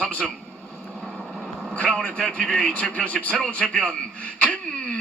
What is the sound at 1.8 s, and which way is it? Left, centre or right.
Speech, centre.